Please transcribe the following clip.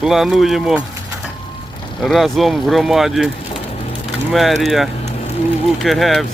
Плануємо разом в громаді, мерія, УКГ.